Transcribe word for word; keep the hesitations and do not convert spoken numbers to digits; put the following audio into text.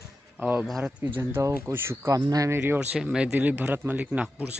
और भारत की जनताओं को शुभकामनाएं मेरी ओर से। मैं दिलीप भरत मलिक, नागपुर से।